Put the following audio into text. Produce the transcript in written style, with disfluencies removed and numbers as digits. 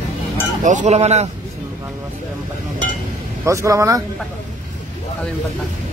Kau sekolah mana? Kau sekolah mana? KW 4, Pak.